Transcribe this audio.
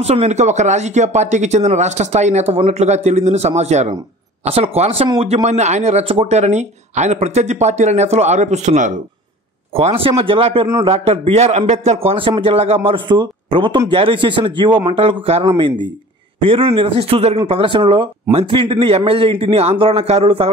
వెనుక ఒక రాజకీయ పార్టీకి చెందిన రాష్ట్ర స్థాయి నేత ఉన్నట్లుగా తేలిందని సమాచారం. అసలు కోనసీమ ఉద్యమాన్ని ఆయనే రెచ్చగొట్టారని ఆయన ప్రత్యర్థి పార్టీల నేతలు ఆరోపిస్తున్నారు. కోనసీమ జిల్లా పేరును డాక్టర్ బిఆర్ అంబేద్కర్ కోనసీమ జిల్లాగా మారుస్తూ ప్రభుత్వం జారీ చేసిన జీవో మంటలకు కారణమైంది. పేరును నిరసిస్తూ జరిగిన ప్రదర్శనలో మంత్రి ఇంటిని, ఎమ్మెల్యే ఇంటిని ఆందోళనకారులు.